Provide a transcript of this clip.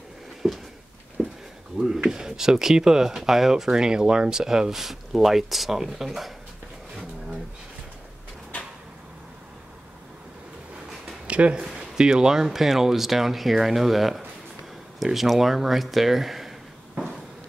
Glue. So keep an eye out for any alarms that have lights on them. Alright. Okay, the alarm panel is down here, I know that. There's an alarm right there.